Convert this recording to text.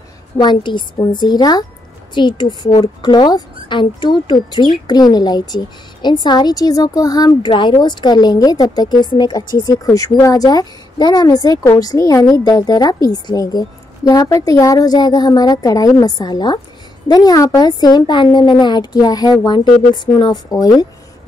1 teaspoon ज़ीरा, 3 to 4 clove and 2 to 3 green इलायची। इन सारी चीज़ों को हम ड्राई रोस्ट कर लेंगे तब तक कि इसमें एक अच्छी सी खुशबू आ जाए। Then हम इसे कोर्सली यानी दरदरा पीस लेंगे। यहाँ पर तैयार हो जाएगा हमारा कढ़ाई मसाला। Then यहाँ पर सेम पैन में मैंने ऐड किया है 1 tablespoon of oil.